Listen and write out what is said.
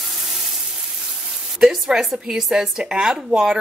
This recipe says to add water